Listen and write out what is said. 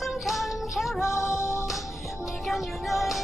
ำคัญแค่เรา มีกันอยู่ใน